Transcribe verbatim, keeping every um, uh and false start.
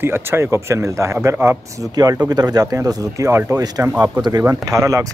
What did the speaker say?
ही अच्छा एक ऑप्शन मिलता है। अगर आप सुजुकी आल्टो की तरफ जाते हैं तो सुजुकी आल्टो इस टाइम आपको तकरीबन अठारह लाख।